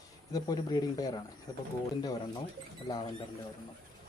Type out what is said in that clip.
ഇതിപ്പോൾ ഒരു ബ്രീഡിംഗ് പെയറാണ്. ഇതിപ്പോൾ ഗോൾഡിന്റെ ഒരെണ്ണവും ലാവൻഡറിന്റെ ഒരെണ്ണവും.